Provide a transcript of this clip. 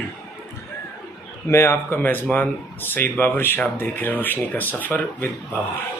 मैं आपका मेज़बान सईद बाबर शाह, देख रहे हैं रोशनी का सफ़र विद बाबर।